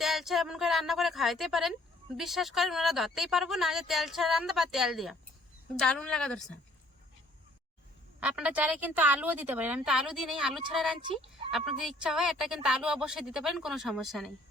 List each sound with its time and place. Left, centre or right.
0.0 s speech: centre
8.2 s speech: centre
11.0 s speech: centre
11.8 s speech: centre